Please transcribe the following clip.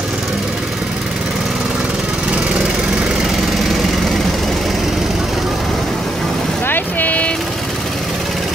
Bye, Sin.